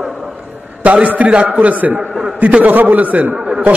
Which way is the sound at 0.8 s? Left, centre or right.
Right.